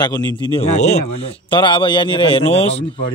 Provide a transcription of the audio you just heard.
को निम्ति नै हो। तर अब यहाँनिर हेर्नुहोस्।